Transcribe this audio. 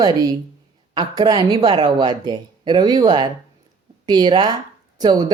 11 आणि 12वा अध्याय. रविवार 13, 14.